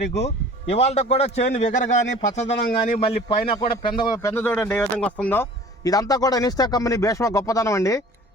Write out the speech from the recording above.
మీకు ఇవాళ కూడా చేను విగర కానీ పచ్చదనం కానీ మళ్ళీ పైన కూడా పెంద చూడండి ఏ విధంగా వస్తుందో. ఇదంతా కూడా ఇన్స్టా కంపెనీ భీష్మ గొప్పతనం అండి.